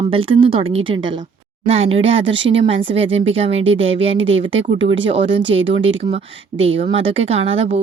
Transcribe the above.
അമ്പലത്തിൽ നിന്ന് തുടങ്ങിയിട്ടുണ്ടല്ലോ. നാനയുടെ ആദർശിന്റെ മനസ്സ് വേദനിപ്പിക്കാൻ വേണ്ടി ദേവയാനി ദൈവത്തെ കൂട്ടുപിടിച്ച് ഓരോന്നും ചെയ്തുകൊണ്ടിരിക്കുമ്പോൾ ദൈവം അതൊക്കെ കാണാതെ.